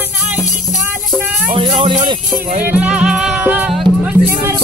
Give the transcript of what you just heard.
ہولی ہولی ہولی۔